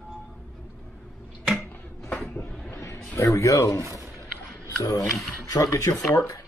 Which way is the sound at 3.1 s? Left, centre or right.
Left.